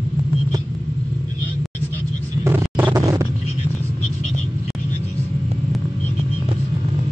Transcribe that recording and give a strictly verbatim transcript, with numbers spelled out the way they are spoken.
Open. And now you can start to accelerate. Kilometers per kilometers, not fatal, kilometers. All the bonus.